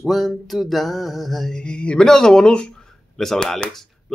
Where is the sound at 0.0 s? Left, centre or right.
Centre.